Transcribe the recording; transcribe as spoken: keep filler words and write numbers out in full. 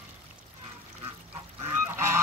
(no speech)